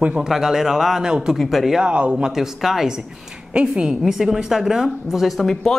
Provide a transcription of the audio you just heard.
Vou encontrar a galera lá, né? O Tuco Imperial, o Matheus Kaiser. Enfim, me sigam no Instagram, vocês também podem.